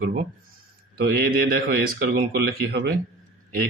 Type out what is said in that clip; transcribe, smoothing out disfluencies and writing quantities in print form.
করব। তো এ দিয়ে দেখো, এ স্কোয়ার গুণ করলে কি হবে? এ।